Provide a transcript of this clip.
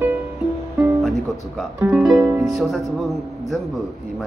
あ、2個つうか、1小節分全部 E マイ。